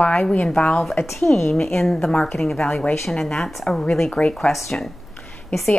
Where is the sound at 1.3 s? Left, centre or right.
Left.